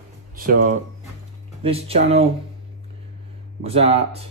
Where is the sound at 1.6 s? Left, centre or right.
Centre.